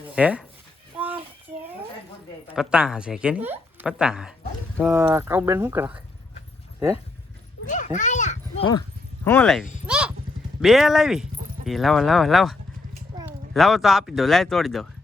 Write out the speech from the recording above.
હે પતા છે કે નહીં પતા? તો કાઉ બેન શું કરે? હે, હું લાવી? બે લાવી. એ લાવો લાવો લાવો લાવો, તો આપી દો, લાવ તોડી દો.